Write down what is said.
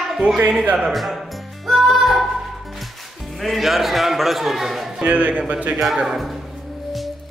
तू कहीं नहीं जाता बेटा। नहीं यार, श्यान बड़ा शोर कर रहा है। ये देखें बच्चे क्या कर रहे हैं।